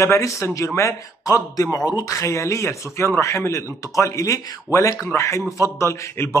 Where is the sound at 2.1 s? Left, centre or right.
Left.